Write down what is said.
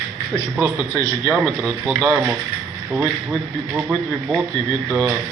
Ну, що просто цей же діаметр відкладаємо в обидві боки від.